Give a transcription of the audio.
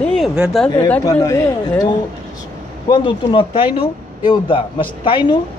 Sim, verdade, verdade, verdade. Quando tu não tem, eu dá, mas tenho.